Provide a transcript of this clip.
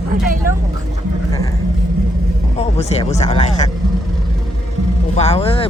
โอ้ ผู้เสียผู้สาวหลายคัก ผู้บ่าวเอ้ย